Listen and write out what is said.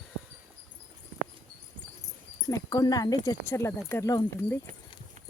నెక్కొండ అండి, జడ్చర్ల దగ్గరలో ఉంటుంది.